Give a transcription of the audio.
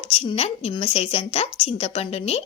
చిన్న నిమ్మ సైజ్ అంతా చింతపండుని.